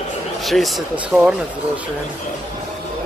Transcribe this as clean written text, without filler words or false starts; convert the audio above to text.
Šis ir tas Hornets droši vien.